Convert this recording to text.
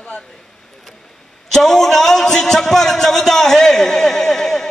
چئوں نال سی چھپر چودا ہے۔